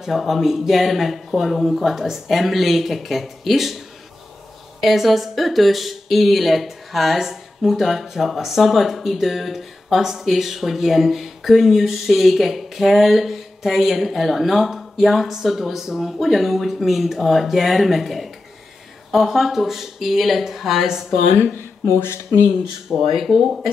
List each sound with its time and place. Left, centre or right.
0.0 s speech: centre
21.9 s speech: left
22.8 s speech: centre